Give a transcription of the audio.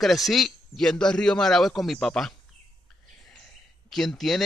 Crecí yendo al río Maragüez con mi papá, quien tiene